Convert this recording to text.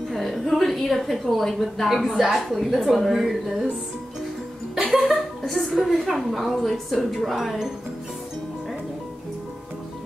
Okay, who would eat a pickle like with that much? Exactly, that's how weird it is. This is gonna make our mouths like so dry.